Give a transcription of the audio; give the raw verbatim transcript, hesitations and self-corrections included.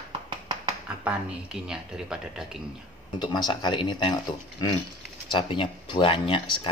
Apa nih ikinya daripada dagingnya. Untuk masak kali ini tengok tuh, hmm, cabenya banyak sekali.